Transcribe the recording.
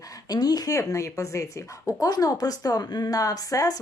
ні хибної позиції. У кожного просто на все.